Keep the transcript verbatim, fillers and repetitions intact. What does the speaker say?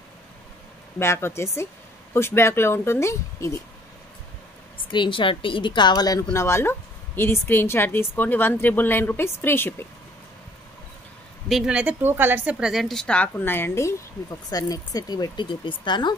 Back వచ్చేసి push బ్యాక్లో ఉంటుంది. ఇది స్క్రీన్ షాట్. ఇది కావాలనుకున్న వాళ్ళు ఇది స్క్రీన్ షాట్ తీసుకోండి. One triple nine rupees free shipping. దీంట్లోనైతే two కలర్సే present stock ఉన్నాయండి. మీకు ఒకసారి నెక్ సెట్ పెట్టి చూపిస్తాను.